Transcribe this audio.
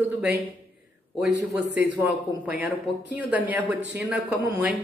Tudo bem? Hoje vocês vão acompanhar um pouquinho da minha rotina com a mamãe.